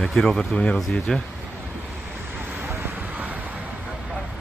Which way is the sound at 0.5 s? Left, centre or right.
Left.